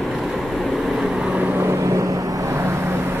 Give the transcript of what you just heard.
(no speech)